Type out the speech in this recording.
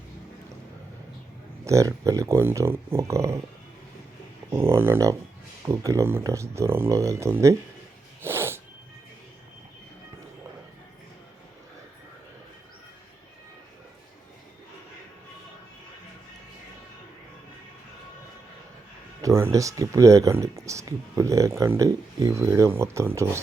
తేరట్పల్లి కొంచెం ఒక 1.5-2 కిలోమీటర్స్ దూరంలో వెళ్తుంది. చూడండి, స్కిప్ చేయకండి, స్కిప్ చేయకండి, ఈ వీడియో మొత్తం చూస్తే.